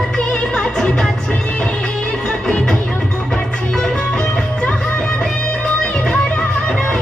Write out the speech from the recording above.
ବାଛି ବାଛି ରେ ତତେ।